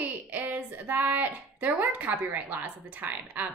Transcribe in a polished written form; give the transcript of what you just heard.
Is that there weren't copyright laws at the time.